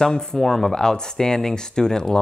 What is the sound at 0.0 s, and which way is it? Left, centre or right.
Speech, centre.